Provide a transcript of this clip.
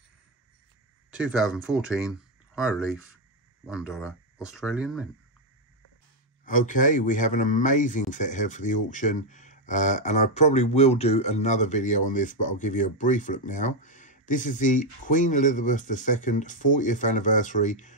2014 high relief, $1 Australian Mint. Okay, we have an amazing set here for the auction, and I probably will do another video on this, but I'll give you a brief look now. This is the Queen Elizabeth II 40th anniversary.